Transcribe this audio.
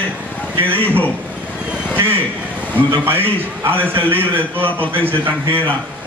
Que dijo que nuestro país ha de ser libre de toda potencia extranjera.